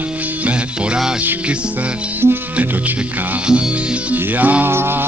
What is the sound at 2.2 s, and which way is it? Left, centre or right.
Speech, right.